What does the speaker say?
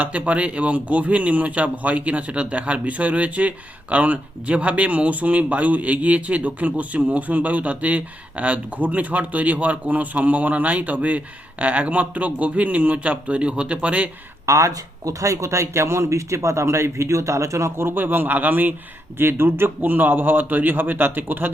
বাড়তে পারে এবং গভীর নিম্নচাপ হয় কিনা সেটা দেখার বিষয় রয়েছে। কারণ যেভাবে মৌসুমি বায়ু এগিয়েছে, দক্ষিণ পশ্চিম মৌসুমি বায়ু, তাতে ঘূর্ণিঝড় তৈরি হওয়ার কোনো সম্ভাবনা নাই। তবে একমাত্র গভীর নিম্নচাপ তৈরি হতে পারে। আজ কোথায় কোথায় কেমন বৃষ্টিপাত আমরা এই ভিডিওতে আলোচনা করব এবং আগামী যে দুর্যোগপূর্ণ আবহাওয়া তৈরি হবে তাতে কোথা